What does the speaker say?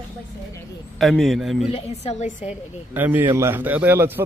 الله يسهل عليه. امين امين. كل إنسان الله يسهل عليه. امين، الله يحفظك. يلا تفضل.